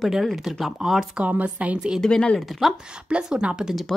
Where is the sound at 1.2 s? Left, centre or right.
Right.